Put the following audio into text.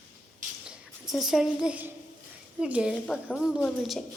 Arkadaşlar bir de yürüyerek bakalım bulabilecek.